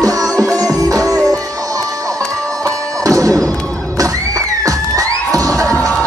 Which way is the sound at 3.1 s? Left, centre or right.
Right.